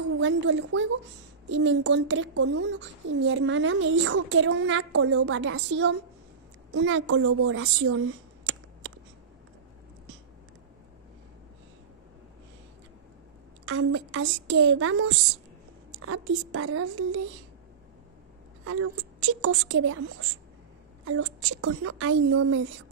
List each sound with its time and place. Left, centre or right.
0.2 s a woman's voice: right
13.7 s a woman's voice: right
18.6 s a woman's voice: right